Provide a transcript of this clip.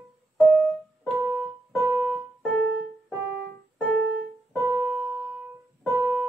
(no speech)